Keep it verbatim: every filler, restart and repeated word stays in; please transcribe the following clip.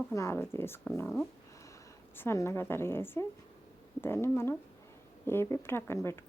ఒక నాలుగు తీసుకున్నాము. సన్నగా తరిగేసి దాన్ని మనం వేపి ప్రక్కన పెట్టుకోవాలి.